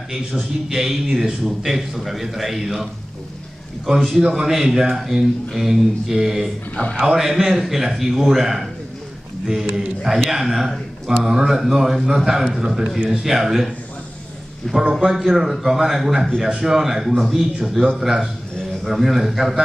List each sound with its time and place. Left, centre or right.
0.4 s a man's voice: centre
4.2 s a man's voice: centre
6.7 s a man's voice: left
7.1 s speech: centre
14.7 s a man's voice: centre
15.0 s a man's voice: centre